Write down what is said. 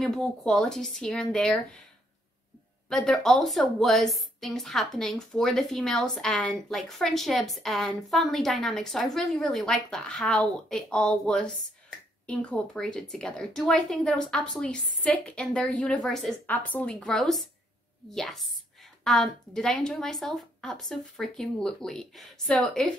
Qualities here and there, but there also was things happening for the females and like friendships and family dynamics. So I really, really like that, how it all was incorporated together. Do I think that it was absolutely sick and their universe is absolutely gross? Yes. Did I enjoy myself? Abso-freaking-lutely. So if